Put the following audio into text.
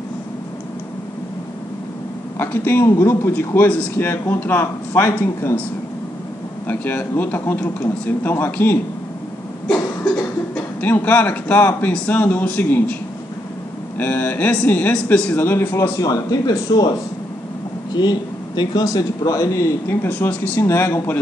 Aqui tem um grupo de coisas que é contra Fighting Cancer, tá? Que é luta contra o câncer. Então aqui tem um cara que está pensando o seguinte. Esse pesquisador, ele falou assim: olha, tem pessoas que tem câncer de próstata, tem pessoas que se negam, por